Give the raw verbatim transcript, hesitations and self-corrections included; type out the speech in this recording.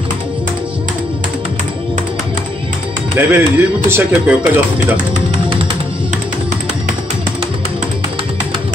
레벨 일부터 시작했고 여기까지 왔습니다.